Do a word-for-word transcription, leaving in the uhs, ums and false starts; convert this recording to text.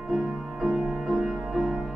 (no speech)